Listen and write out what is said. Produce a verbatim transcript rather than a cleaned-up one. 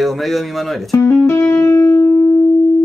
Dedo medio de mi mano derecha.